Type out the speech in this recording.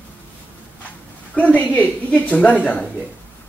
그런데 이게 정관이잖아, 이게.